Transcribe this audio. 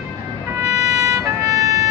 (no speech)